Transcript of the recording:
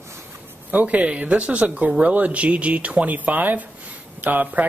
Okay, this is a Gorilla GG25.